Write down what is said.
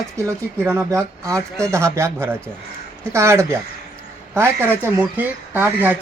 5 किलोची किराणा बॅग 8 ते 10 बॅग भरायचे आहे. ठीक आहे, 8 बॅग. काय करायचे, मोठी ताट घ्यायची.